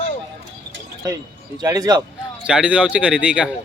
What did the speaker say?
ही चाळीसगाव. चाळीसगावची खरेदी का?